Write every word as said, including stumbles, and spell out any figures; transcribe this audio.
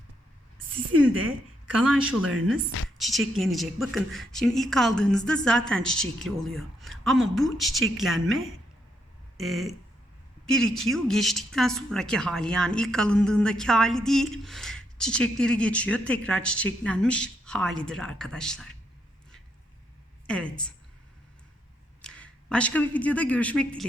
Sizin de kalanşolarınız çiçeklenecek. Bakın şimdi ilk aldığınızda zaten çiçekli oluyor. Ama bu çiçeklenme e, bir iki yıl geçtikten sonraki hali, yani ilk alındığındaki hali değil, çiçekleri geçiyor, tekrar çiçeklenmiş halidir arkadaşlar. Evet. Başka bir videoda görüşmek dileğiyle.